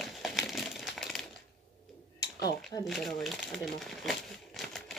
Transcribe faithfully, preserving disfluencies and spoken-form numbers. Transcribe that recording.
Oh, I did that already. I did my.